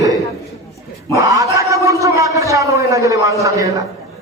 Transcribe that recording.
मग आता का कोणचं माकड शान होईना गेले माणसाला यायला?